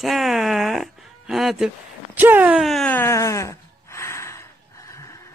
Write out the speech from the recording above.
자, 하나, 둘, 자!